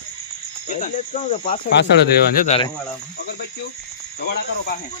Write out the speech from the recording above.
એટલે જ કહું કે પાછળ. પાછળ જ રહેવાનું છે તારે. અગરબત્તીઓ ધવાડા કરો પાસે.